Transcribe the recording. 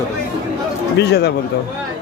20,000 পর্যন্ত।